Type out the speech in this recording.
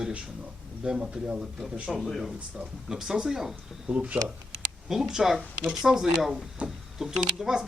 Вирішено. Де матеріали про те, що він буде відставку? Написав заяву. Голубчак. Голубчак написав заяву. Тобто до вас.